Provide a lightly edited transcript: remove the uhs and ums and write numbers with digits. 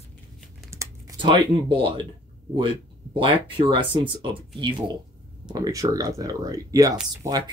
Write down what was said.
Titan Blood with Black Puressence of Evil. I want to make sure I got that right. Yes, Black